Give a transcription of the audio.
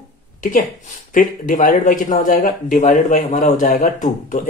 ठीक है। फिर डिवाइडेड बाई कितना हो जाएगा, डिवाइडेड बाई हमारा हो जाएगा 2। तो